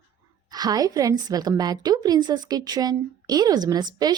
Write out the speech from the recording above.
Hi friends, welcome back to Princess Kitchen. ఈరోజు మన special